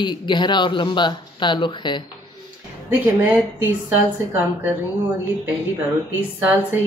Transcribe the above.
गहरा और लंबा ताल्लुक़ है। देखिए, मैं 30 साल से काम कर रही हूँ और ये पहली बार, और 30 साल से।